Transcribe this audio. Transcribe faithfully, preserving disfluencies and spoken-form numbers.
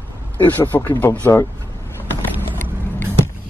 It's a fucking bomb site.